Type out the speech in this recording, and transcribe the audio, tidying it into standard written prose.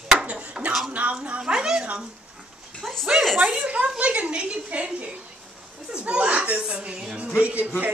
Nom nom nom nom nom. What is this? Wait, why do you have like a naked pancake? This is blasphemy. Yeah. Naked pancake.